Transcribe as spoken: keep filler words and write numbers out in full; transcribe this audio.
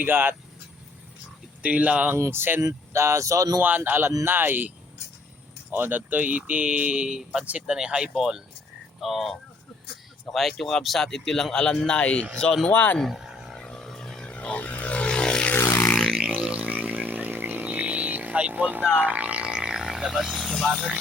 Bigat. Ito lang sent, uh, Zone one Alannay. O, datoy iti pansit na ni highball. O. No, kahit yung kabsat, ito lang Alannay, Zone one. O. Iti highball na. Dapat kabagan.